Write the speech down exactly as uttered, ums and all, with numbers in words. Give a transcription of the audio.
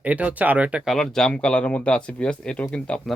এটা হচ্ছে আরো একটা কালার, জাম কালারের মধ্যে আছে ভিউয়ার্স। এটাও কিন্তু আপনারা।